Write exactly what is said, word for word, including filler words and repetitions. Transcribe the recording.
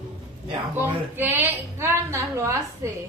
¿Con qué ganas lo hace?